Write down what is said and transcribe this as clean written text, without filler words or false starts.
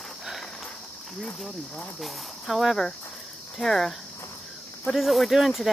Rebuilding Wild Bear. However, Tara, what is it we're doing today?